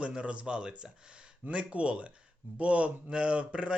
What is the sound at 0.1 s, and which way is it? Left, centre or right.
Speech, right.